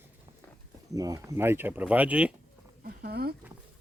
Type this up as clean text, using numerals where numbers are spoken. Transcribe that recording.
No, Majcia prowadzi.